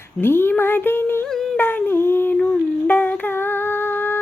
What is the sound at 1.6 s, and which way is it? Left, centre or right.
Humming, left.